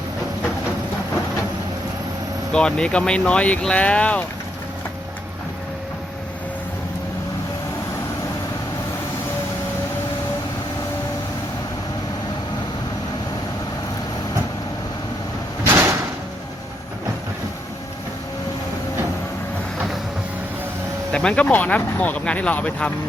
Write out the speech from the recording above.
ก้อนนี้ก็ไม่น้อยอีกแล้ว แต่มันก็เหมาะนะครับ เหมาะกับงานที่เราเอาไปทำ